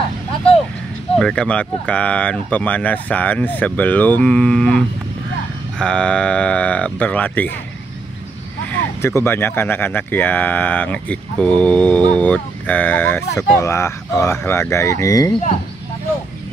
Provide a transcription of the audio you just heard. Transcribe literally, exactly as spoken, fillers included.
Mereka melakukan pemanasan sebelum uh, berlatih. Cukup banyak anak-anak yang ikut uh, sekolah olahraga ini.